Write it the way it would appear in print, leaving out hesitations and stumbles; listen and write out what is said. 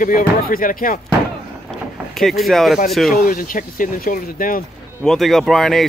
Could be over. Referee's got to count. Kicks out at 2. Shoulders and check to see if the shoulders are down. One thing up Brian A.